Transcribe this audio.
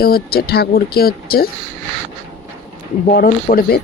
হচ্ছে ঠাকুরকে হচ্ছে বরণ করবে।